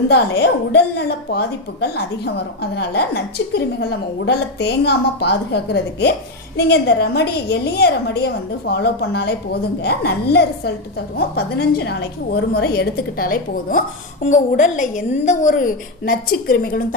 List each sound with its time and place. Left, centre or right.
0.1 s a woman's voice: left